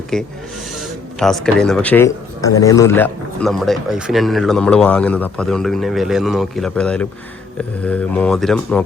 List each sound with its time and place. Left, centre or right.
0.1 s speech: centre